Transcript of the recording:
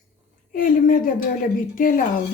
Elime de böyle bir tel aldım.